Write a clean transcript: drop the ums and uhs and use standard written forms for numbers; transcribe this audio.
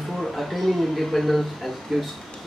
Before attaining independence as kids.